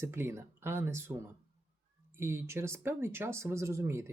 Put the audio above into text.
Дисципліна, а не сума. І через певний час ви зрозумієте,